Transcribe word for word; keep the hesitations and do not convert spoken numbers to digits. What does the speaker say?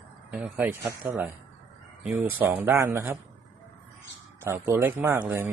ไม่ค่อยชัดเท่าไหร่ มีอยู่สองด้านนะครับ เต่าตัวเล็กมากเลย